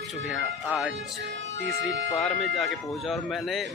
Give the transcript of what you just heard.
चुके हैं आज तीसरी बार में जाके पहुंचा और मैंने।